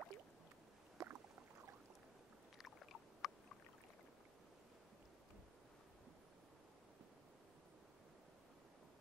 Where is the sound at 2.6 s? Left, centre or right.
Centre.